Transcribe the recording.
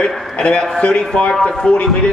And about 35 to 40 metres.